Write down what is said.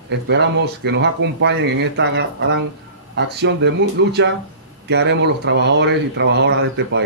Esperamos que nos acompañen en esta gran acción de lucha que haremos los trabajadores y trabajadoras de este país.